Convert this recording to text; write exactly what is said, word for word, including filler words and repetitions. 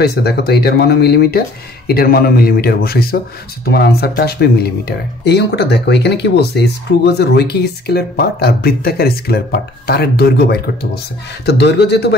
বসাইছো, দেখো তো এটার মানও মিলিমিটার, এটার মানও মিলিমিটার বসাইছো, সো তোমার আনসারটা আসবে মিলিমিটারে। এই অঙ্কটা দেখো, এখানে কি বলছে, স্ক্রুগজের রৈখিক স্কেলের পার্ট আর বৃত্তাকার স্কেলের পার্ট, তারের দৈর্ঘ্য বাইর করতে বলছে। তো দৈর্ঘ্য যেহেতু